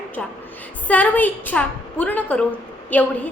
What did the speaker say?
सर्व इच्छा पूर्ण करोत एवढे.